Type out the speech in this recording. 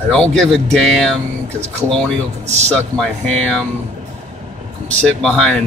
I don't give a damn because Colonial can suck my ham. I'm sitting behind a